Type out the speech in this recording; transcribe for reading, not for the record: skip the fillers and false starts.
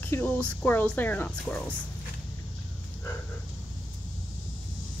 Cute little squirrels. They are not squirrels.